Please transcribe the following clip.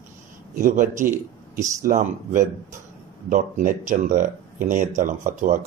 இது பற்றி islamweb.net என்ற இணையதளம் ஃபத்வா.